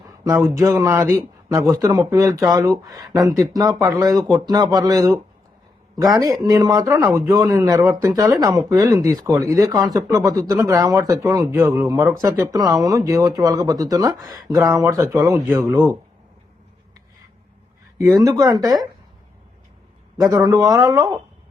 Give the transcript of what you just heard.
నా ఉద్యోగం నాది, నాకు వస్తున్న 30,000 చాలు, నన్ను తిట్టినా పర్లేదు, కొట్టినా పర్లేదు, కానీ నేను మాత్రం నా ఉద్యోగం నేను నిర్వర్తించాలి, నా 30,000 నేను తీసుకోవాలి. ఇదే కాన్సెప్ట్లో బతుకుతున్న గ్రామ వార్డు సచివాలయం ఉద్యోగులు. మరొకసారి చెప్తున్నా, అవును, జీవోత్సవాలుగా బతుకుతున్న గ్రామ వార్డు సచివాలయం ఉద్యోగులు. ఎందుకు అంటే గత 2 వారాల్లో